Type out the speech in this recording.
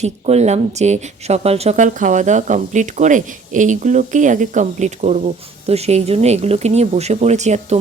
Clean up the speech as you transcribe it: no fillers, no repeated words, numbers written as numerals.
ঠিক করলাম যে সকাল সকাল খাওয়া দাওয়া কমপ্লিট করে এইগুলোকেই আগে কমপ্লিট করব। তো সেই জন্য এগুলোকে নিয়ে বসে পড়েছি। আর।